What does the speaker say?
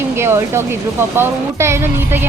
ನಿಮಗೆ ಹೊರಟೋಗಿದ್ರು. ಪಾಪ ಅವ್ರು ಊಟ ಏನೋ ನೀಟಾಗಿ.